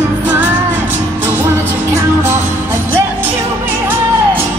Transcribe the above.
Find the one that you count on has left you behind.